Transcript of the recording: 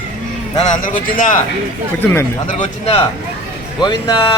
నాన్న అందరికి వచ్చిందా? వచ్చిందండి. అందరికి వచ్చిందా? గోవిందా.